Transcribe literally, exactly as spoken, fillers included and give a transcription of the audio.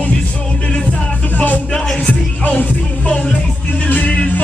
On your shoulder the size of boulder. C O C four laced in the lid.